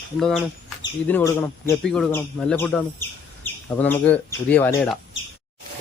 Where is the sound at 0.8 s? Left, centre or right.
Centre.